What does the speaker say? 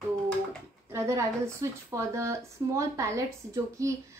तो rather I will switch for the small palettes जो कि